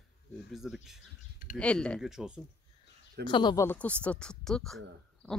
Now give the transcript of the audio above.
Biz dedik bir Elle. gün geç olsun. Temiz Kalabalık usta tuttuk. Olsun.